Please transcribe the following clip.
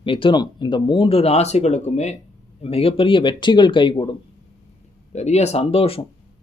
மிதுனம் இந்த மூன்று ராசிகளுக்குமே மிகப்பெரிய வெற்றிகள் கைகூடும். பெரிய சந்தோஷம்.